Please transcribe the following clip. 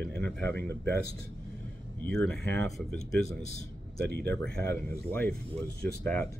And ended up having the best year and a half of his business that he'd ever had in his life was just that.